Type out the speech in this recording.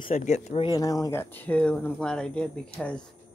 Said get 3, and I only got 2, and I'm glad I did because